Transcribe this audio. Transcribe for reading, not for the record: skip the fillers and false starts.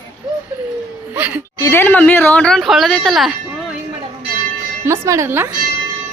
ಇದೇನು mummy, round round ಹೊಳದೈತಲ್ಲ, ಮಸ್ತ್ ಮಾಡ್ಯಾರಲ್ಲ.